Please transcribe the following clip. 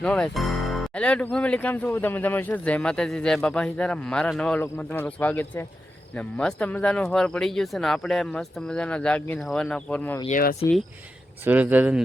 No. Hello to family, કેમ છો બધા? મજામાં છો? જય માતાજી, જય બાપા સીતારામ. મારા નવા લોકમાં તમારું સ્વાગત છે. ને મસ્ત મજાનું હવાર પડી ગયું છે ને આપણે મસ્ત મજાના જાગીને હવારના પોરમાં આવ્યા છીએ સુરત દાદાના.